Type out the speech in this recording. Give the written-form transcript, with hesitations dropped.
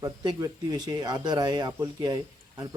प्रत्येक व्यक्तीविषयी आदर आहे, आपुलकी आहे आणि.